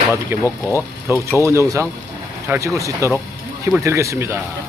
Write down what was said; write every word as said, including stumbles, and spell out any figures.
맛있게 먹고 더욱 좋은 영상 잘 찍을 수 있도록 힘을 드리겠습니다.